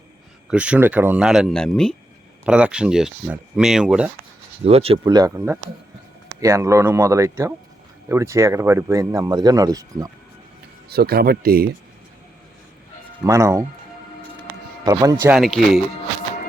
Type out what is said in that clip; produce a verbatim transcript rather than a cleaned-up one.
కృష్ణుడు ఇక్కడ ఉన్నాడని నమ్మి ప్రదక్షిణ చేస్తున్నారు. మేము కూడా ఇదిగో చెప్పులు లేకుండా ఎండలోనూ మొదలెట్టాం. ఇప్పుడు చీకటి పడిపోయింది, నెమ్మదిగా నడుస్తున్నాం. సో కాబట్టి మనం ప్రపంచానికి.